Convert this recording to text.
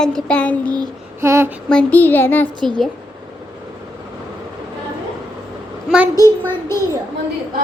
Pant पहन ली है, मंदिर रहना चाहिए। मंदिर मंदिर। मंदिर।